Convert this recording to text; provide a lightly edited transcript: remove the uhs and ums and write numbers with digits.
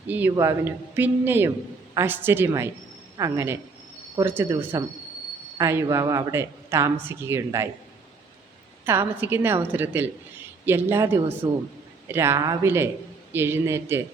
ഈ യുവാവിന് പിന്നെയും ആശ്ചര്യമായി. അങ്ങനെ കുറച്ച് ദിവസം ആ യുവാവ് അവിടെ താമസിക്കുകയുണ്ടായി. താമസിക്കുന്ന അവസരത്തിൽ എല്ലാ ദിവസവും രാവിലെ എഴുന്നേറ്റ്.